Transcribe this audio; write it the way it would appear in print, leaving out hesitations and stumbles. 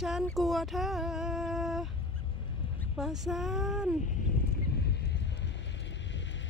ฉันกลัวเธอ ว่าซัน